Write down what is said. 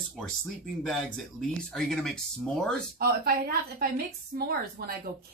Or sleeping bags at least. Are you going to make s'mores? Oh, if I make s'mores when I go